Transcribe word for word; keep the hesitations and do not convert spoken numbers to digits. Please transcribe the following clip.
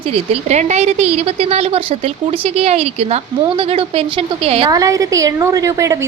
സാഹചര്യത്തിൽ രണ്ടായിരത്തി ഇരുപത്തിനാല് വർഷത്തിൽ കുടിശ്ശികയായിരിക്കുന്ന മൂന്ന് ഗഡു പെൻഷൻ തുകയായ നാലായിരത്തി എണ്ണൂറ് രൂപയുടെ.